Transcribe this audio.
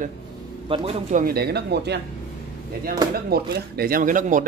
Vật mũi thông thường thì để cái nấc 1 cho em. Để cho em cái nấc 1 nhá, để cho em cái nấc 1.